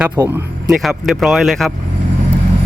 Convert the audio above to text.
ครับผมนี่ครับเรียบร้อยเลยครับ